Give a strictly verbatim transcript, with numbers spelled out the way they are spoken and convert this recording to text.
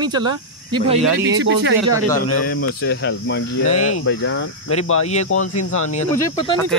नहीं चला, ये भाई मेरे पीछे पीछे आई जा रहे थे। मुझसे हेल्प मांगी है भाईजान। मेरी भाई ये कौन सी इंसानियत है? मुझे पता नहीं।